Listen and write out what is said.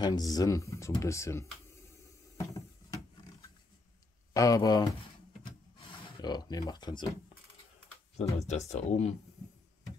Keinen Sinn, so ein bisschen. Aber, ja, nee, macht keinen Sinn. Dann ist das da oben.